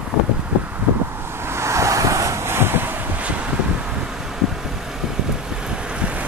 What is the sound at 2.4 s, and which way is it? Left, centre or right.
Vehicle, right.